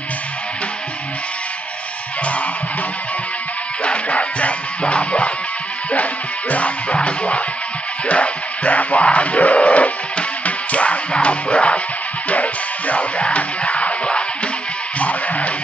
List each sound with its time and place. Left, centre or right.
3.8 s music: left
6.5 s music: left
15.0 s music: left